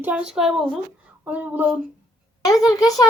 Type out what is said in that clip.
Bir tanesi kayboldu. Onu bir bulalım. Evet arkadaşlar.